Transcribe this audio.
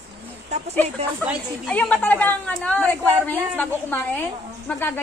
Tapos may belt. Ayun ba talaga ang ano, requirements bago kumain?